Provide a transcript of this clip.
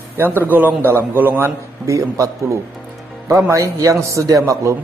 yang tergolong dalam golongan B40. Ramai yang sedia maklum.